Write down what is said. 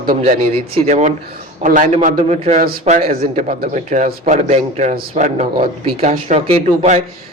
মাধ্যম জানিয়ে দিচ্ছি, যেমন অনলাইনের মাধ্যমে ট্রান্সফার, এজেন্টের মাধ্যমে transfer, bank transfer, নগদ, বিকাশ, রকেট উপায়।